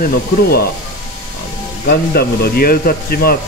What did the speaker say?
の黒はガンダムのリアルタッチマーク。